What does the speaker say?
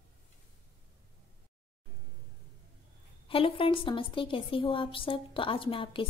Hello friends, नमस्ते। कैसे हो आप सब? तो आज मैं आपके